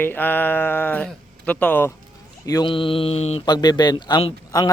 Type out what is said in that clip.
Totoo yung pagbeben ang.